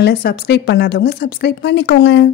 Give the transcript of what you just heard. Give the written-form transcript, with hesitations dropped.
Subscribe பண்ணாதவங்க subscribe பண்ணிக்கோங்க.